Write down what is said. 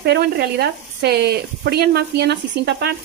Pero en realidad se fríen más bien así sin tapar.